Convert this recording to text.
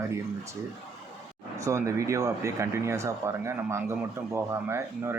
மாதிரி இருந்துச்சு. ஸோ அந்த வீடியோவை அப்படியே கண்டினியூஸாக பாருங்கள். நம்ம அங்கே மட்டும் போகாமல் இன்னும்.